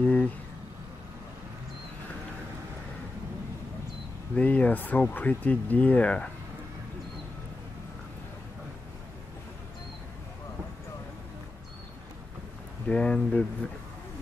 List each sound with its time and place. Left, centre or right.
0.0 s a sound: centre
4.4 s speech: centre
12.8 s speech: centre